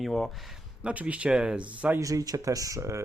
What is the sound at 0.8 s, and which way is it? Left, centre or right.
Speech, centre.